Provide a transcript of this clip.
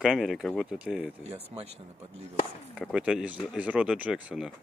Камере, как будто ты это. Я смачно наподливился. Какой-то из рода Джексонов.